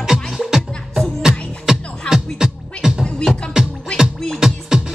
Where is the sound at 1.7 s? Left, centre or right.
Centre.